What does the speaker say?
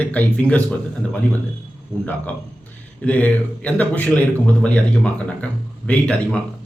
கை ஃபிங்கர்ஸ்க்கு வந்து அந்த வலி வந்து உண்டாக்கும். இது எந்த பொசிஷனில் இருக்கும்போது வலி அதிகமாகனாக்கா வெயிட் அதிகமாக.